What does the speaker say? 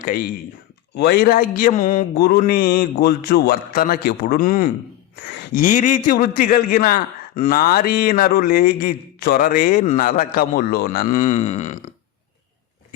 కై వైరాగ్యము గురుని గొల్చు వర్తనకెప్పుడు ఈ రీతి వృత్తి కలిగిన నారీ నరు లేగి చొరరే నరకములోనన్.